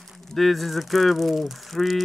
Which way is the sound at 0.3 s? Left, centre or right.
Centre.